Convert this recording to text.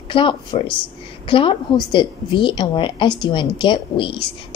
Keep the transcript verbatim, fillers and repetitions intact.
Cloud first. Cloud-hosted VMware S D WAN gateways.